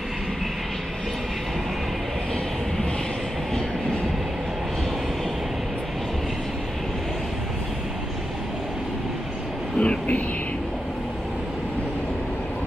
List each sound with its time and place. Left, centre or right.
9.8 s vehicle: left